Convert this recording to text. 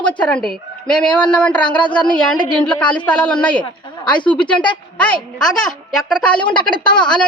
వచ్చారండి. మేమేమన్నామంటే రంగరాజు గారిని, ఏంటి దీంట్లో ఖాళీ స్థలాలు ఉన్నాయి అవి చూపించంటే, ఆగా ఎక్కడ ఖాళీ ఉంటే అక్కడ ఇస్తాము అని.